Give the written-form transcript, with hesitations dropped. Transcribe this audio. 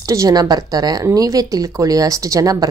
ಜನ ಬರ್ತಾರೆ, ನೀವೇ ತಿಳ್ಕೊಳ್ಳಿ ಅಷ್ಟು ಜನ.